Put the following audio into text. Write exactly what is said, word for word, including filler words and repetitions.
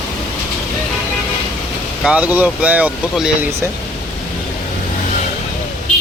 কারগুলো প্রায় অর্ধ তলিয়ে গেছে।